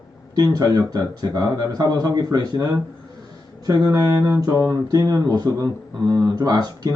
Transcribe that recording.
뛴 전력 자체가. 그 다음에 4번 성기 플래시는 최근에는 좀 뛰는 모습은 좀 아쉽긴.